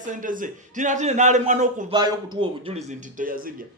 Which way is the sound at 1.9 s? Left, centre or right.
Centre.